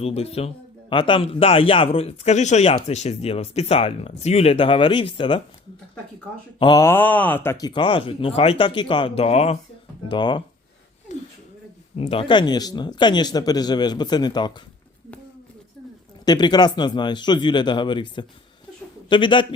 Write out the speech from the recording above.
Зуби, все. Да. А там, да, я вроде. Скажи, що я це ще зробив спеціально. З Юлією договорився, да? Ну, так і кажуть. А, так і кажуть. Ну хай так і кажуть. Да. Та нічого, ради. Да, конечно. Конечно, переживеш, бо це не так. Да, це не так. Ти прекрасно знаєш, що з Юлією договорився. Та що хочеш. Тобі дать.